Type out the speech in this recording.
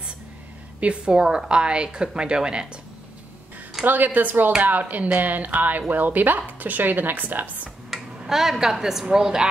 Before I cook my dough in it. But I'll get this rolled out and then I will be back to show you the next steps. I've got this rolled